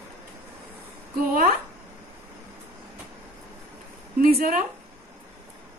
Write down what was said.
Goa, Mizoram.